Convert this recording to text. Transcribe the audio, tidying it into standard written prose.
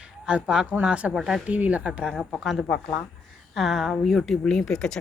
அது பார்க்கணுன்னு ஆசைப்பட்டா டிவியில் காட்டுறாங்க, உக்காந்து பார்க்கலாம். யூடியூப்லேயும் இப்போ.